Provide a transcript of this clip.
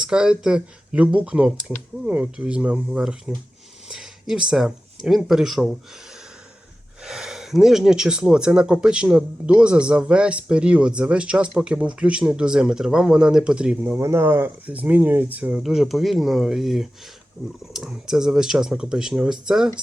Натискаєте любу кнопку. Ну, от візьмемо верхню. І все. Він перейшов. Нижнє число — це накопичена доза за весь період, за весь час, поки був включений дозиметр. Вам вона не потрібна. Вона змінюється дуже повільно, і це за весь час накопичення. Ось це.